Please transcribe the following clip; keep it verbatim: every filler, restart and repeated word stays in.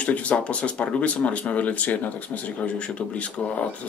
Teď v zápase s Pardubicema, když jsme vedli tři jedna, tak jsme si říkali, že už je to blízko a to